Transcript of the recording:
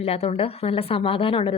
ഇല്ലാത്തതുകൊണ്ട് നല്ല സമാധാനമുള്ളൊരു.